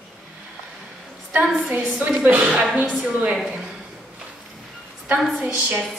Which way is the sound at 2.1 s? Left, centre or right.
Right.